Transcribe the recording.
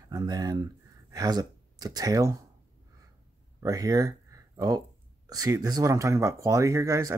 And then it has the tail right here. Oh, see, this is what I'm talking about, quality here, guys. I